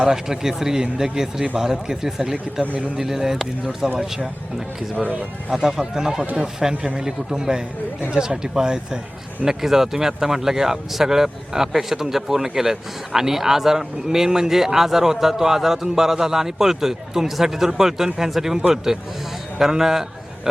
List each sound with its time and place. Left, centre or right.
0.0 s a man's voice: centre
4.9 s speech: right
5.5 s a man's voice: centre